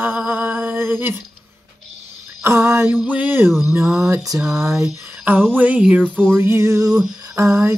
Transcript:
I will not die. I'll wait here for you. I